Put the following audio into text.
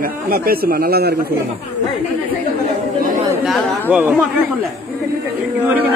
அம்மா பேசுமா, நல்லா தான் இருக்குன்னு சொல்லுமா. அம்மா பேசல. இது வரைக்கும்.